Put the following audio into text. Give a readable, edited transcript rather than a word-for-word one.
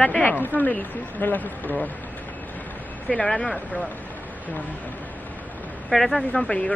De aquí son deliciosos. No las has probado. Sí, la verdad no las he probado. Te van a encantar. Pero esas sí son peligrosas.